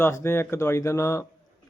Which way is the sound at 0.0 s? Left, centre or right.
Left.